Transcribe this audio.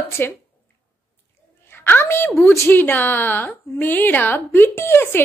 হচ্ছে, আমি বুঝি না মেয়েরা বিটিএস।